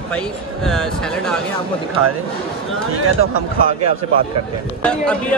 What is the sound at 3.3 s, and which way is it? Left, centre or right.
Speech, left.